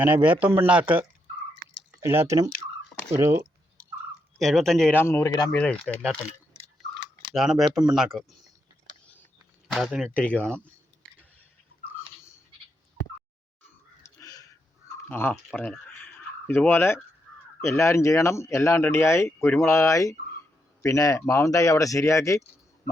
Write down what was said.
അങ്ങനെ വേപ്പും പിണ്ണാക്ക് എല്ലാത്തിനും ഒരു 75 ഗ്രാം 100 ഗ്രാം വീതം ഇട്ട് എല്ലാത്തിനും. ഇതാണ് വേപ്പും പിണ്ണാക്ക്, എല്ലാത്തിനും ഇട്ടിരിക്കുകയാണ്. പറഞ്ഞില്ല. ഇതുപോലെ എല്ലാവരും ചെയ്യണം. എല്ലാം റെഡിയായി, കുരുമുളകായി, പിന്നെ മാവും തൈ അവിടെ ശരിയാക്കി.